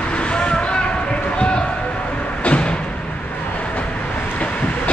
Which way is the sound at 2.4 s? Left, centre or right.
Left.